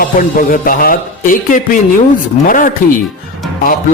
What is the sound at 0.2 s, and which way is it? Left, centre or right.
Speech, left.